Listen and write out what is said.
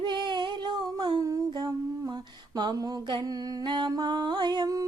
వేలు మంగమ్మ మముగన్న మాయమ్మ.